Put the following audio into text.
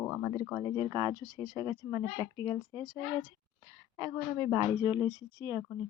আমাদের কলেজের কাজও শেষ হয়ে গেছে, মানে প্র্যাকটিক্যাল শেষ হয়ে গেছে। এখন আমি বাড়ি চলে এসেছি। এখন।